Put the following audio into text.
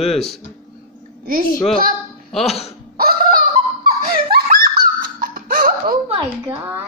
This. This pup. Oh. Oh my god.